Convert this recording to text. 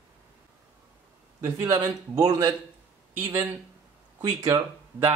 The filament burned even quicker than